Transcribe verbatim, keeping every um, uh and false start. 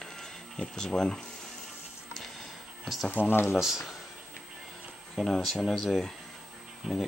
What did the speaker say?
Y pues bueno, esta fue una de las generaciones de